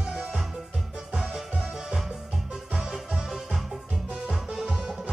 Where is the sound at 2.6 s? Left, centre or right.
Centre.